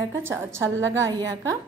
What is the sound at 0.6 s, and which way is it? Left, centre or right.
Speech, right.